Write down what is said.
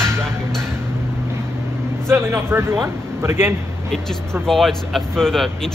Jacket. Certainly not for everyone, but again, it just provides a further